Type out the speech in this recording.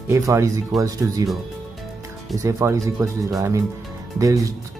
FR is equals to 0. This FR is equals to 0. I mean, there is